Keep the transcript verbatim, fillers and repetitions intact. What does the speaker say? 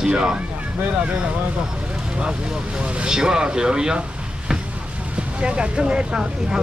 是啊。没啦没啦，我讲。想啊，摕予伊啊。先共囥咧头，伊头。